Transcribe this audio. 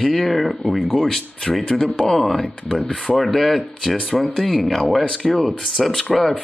Here we go straight to the point, but before that, just one thing, I'll ask you to subscribe.